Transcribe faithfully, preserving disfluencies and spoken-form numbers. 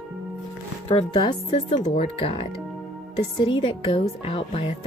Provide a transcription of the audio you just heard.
For thus says the Lord God, the city that goes out by a